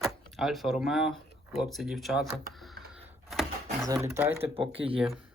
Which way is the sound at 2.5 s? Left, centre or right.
Centre.